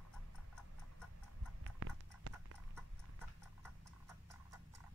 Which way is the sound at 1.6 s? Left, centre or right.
Right.